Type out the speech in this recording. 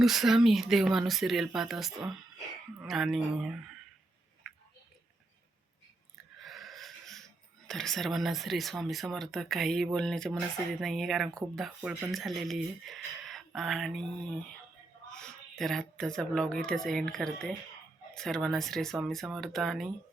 नुसतं आम्ही देवमाणूस सिरियल पाहत असतो. आणि तर सर्वांना श्री स्वामी समर्थ. काही बोलण्याची मनस्थिती नाही आहे, कारण खूप धावपळ पण झालेली आहे. आणि तर आत्ताचा ब्लॉग इथेच एंड करते. सर्वांना श्री स्वामी समर्थ. आणि.